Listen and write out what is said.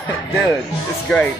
Dude, it's great.